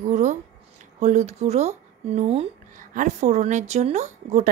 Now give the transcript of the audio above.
গুঁড়ো, হলুদ গুঁড়ো, নুন আর ফোড়নের জন্য গোটা।